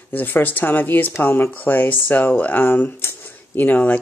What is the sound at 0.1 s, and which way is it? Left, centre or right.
Speech, left.